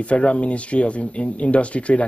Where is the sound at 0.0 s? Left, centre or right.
Left.